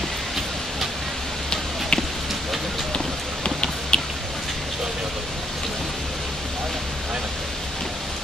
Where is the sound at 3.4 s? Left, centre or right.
Left.